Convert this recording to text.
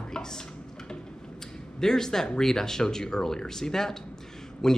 Piece. There's that reed I showed you earlier. See that? When